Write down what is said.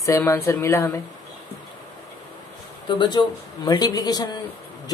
Same answer मिला हमें। तो बच्चों मल्टीप्लिकेशन।